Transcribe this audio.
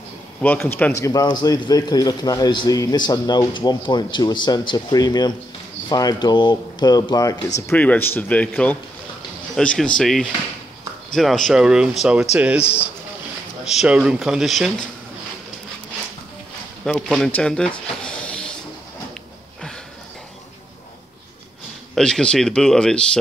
Welcome to Pentagon Barnsley. The vehicle you're looking at is the Nissan Note 1.2 Acenta Premium, 5-door, pearl black. It's a pre-registered vehicle. As you can see, it's in our showroom, so it is showroom condition. No pun intended. As you can see, the boot of it's